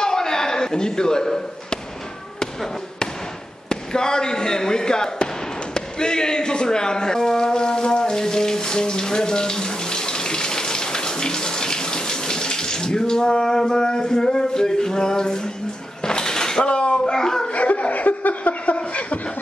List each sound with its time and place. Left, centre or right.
0.0 s a sound: centre
3.6 s speech: left
5.8 s a sound: left
16.6 s speech: left
17.0 s speech: centre
17.5 s chuckle: left